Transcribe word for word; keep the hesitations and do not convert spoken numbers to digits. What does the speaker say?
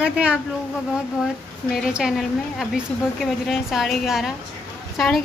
स्वागत है आप लोगों का बहुत बहुत मेरे चैनल में। अभी सुबह के बज रहे हैं साढ़े ग्यारह साढ़े।